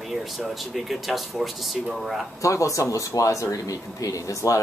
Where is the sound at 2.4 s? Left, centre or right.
Left.